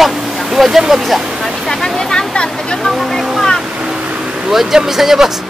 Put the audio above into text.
2 jam nggak bisa? Nggak bisa kan dia santan, kecuali kalau pakai kuah. 2 jam misalnya, Bos.